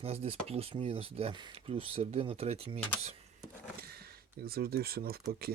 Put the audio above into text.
У нас десь плюс-мінус, де плюс в середину, третій мінус. Як завжди, все навпаки.